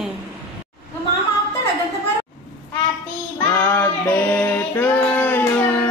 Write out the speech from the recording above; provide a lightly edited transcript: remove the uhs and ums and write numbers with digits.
మామ ఆపుతాడా గంత? Happy birthday to you.